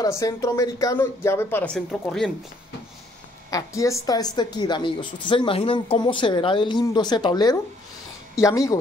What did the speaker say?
Para centro americano, llave para centro corriente. Aquí está este kit, amigos. ¿Ustedes se imaginan cómo se verá de lindo ese tablero? Y amigos,